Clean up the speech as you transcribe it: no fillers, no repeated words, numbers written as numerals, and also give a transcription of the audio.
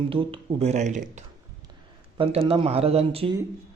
दूत उभे राहिलेत, पण त्यांना महाराजांची.